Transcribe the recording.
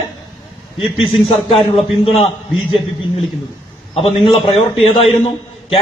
VP Singh സർക്കാരിനുള്ള പിന്തുണ BJP പിൻവലിക്കുന്നത്. അപ്പൊ നിങ്ങളുടെ പ്രയോറിറ്റി ഏതായിരുന്നു?